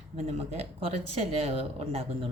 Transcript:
അപ്പം നമുക്ക് കുറച്ചല്ലേ ഉണ്ടാക്കുന്നുള്ളൂ.